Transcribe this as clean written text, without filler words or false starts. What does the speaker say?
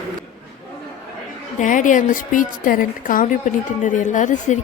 Daddy அங்கே speech தரேன்ட்டு comedy பண்ணிட்டு இருந்தார். எல்லாரும்.